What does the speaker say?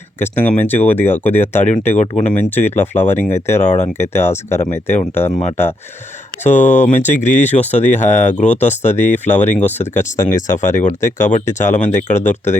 ఖచ్చితంగా మంచిగా కొద్దిగా కొద్దిగా తడి ఉంటే కొట్టుకుంటే మంచిగా ఇట్లా ఫ్లవరింగ్ అయితే రావడానికి అయితే ఆస్కారం అయితే ఉంటుంది అనమాట. సో మంచి గ్రీనిష్ వస్తుంది, గ్రోత్ వస్తుంది, ఫ్లవరింగ్ వస్తుంది ఖచ్చితంగా ఈ సఫారీ కొడితే. కాబట్టి చాలామంది ఎక్కడ దొరుకుతుంది.